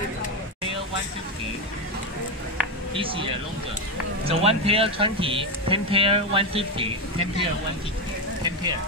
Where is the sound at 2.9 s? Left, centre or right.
Centre.